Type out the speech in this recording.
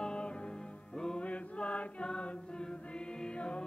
Who is like unto thee, O